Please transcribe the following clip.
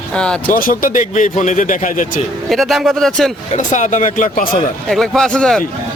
আচ্ছা। দর্শক তো দেখবে এই ফোনে যে দেখা যাচ্ছে। এটার দাম কত যাচ্ছেন? এটা চা দাম 1,05,000। 1,05,000।